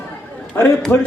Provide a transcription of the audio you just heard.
अरे.